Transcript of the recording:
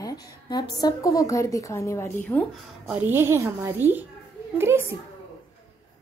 मैं आप सबको वो घर दिखाने वाली हूँ। और ये है हमारी ग्रेसी।